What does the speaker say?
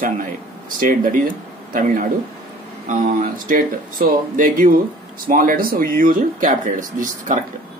Chennai. State, that is Tamil Nadu. State. So they give small letters, we use capital letters. This is correct.